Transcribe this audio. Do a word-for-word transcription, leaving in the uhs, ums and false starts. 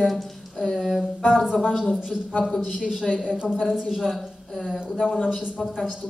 Bardzo ważne w przypadku dzisiejszej konferencji, że udało nam się spotkać tu.